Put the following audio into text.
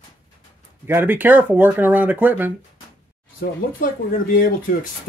You got to be careful working around equipment. So it looks like we're going to be able to extend.